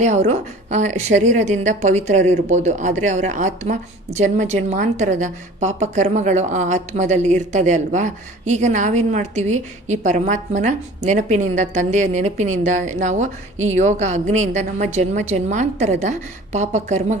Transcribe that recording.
ಅವರು ಶರೀರದಿಂದ ಪವಿತ್ರರಿರ್ಬೋದು, ಆದರೆ ಅವರ ಆತ್ಮ ಜನ್ಮ ಜನ್ಮಾಂತರದ ಪಾಪಕರ್ಮಗಳು ಆ ಆತ್ಮದಲ್ಲಿ ಇರ್ತದೆ ಅಲ್ವಾ. ಈಗ ನಾವೇನು ಮಾಡ್ತೀವಿ, ಈ ಪರಮಾತ್ಮನ ನೆನಪಿನಿಂದ, ತಂದೆಯ ನೆನಪಿನಿಂದ ನಾವು ಈ ಯೋಗ ಅಗ್ನಿಯಿಂದ ನಮ್ಮ ಜನ್ಮ ಜನ್ಮಾಂತರದ ಪಾಪಕರ್ಮ.